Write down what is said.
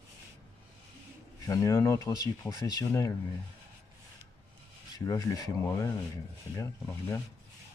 J'en ai un autre aussi professionnel, mais celui-là je l'ai fait moi-même, c'est bien, ça marche bien.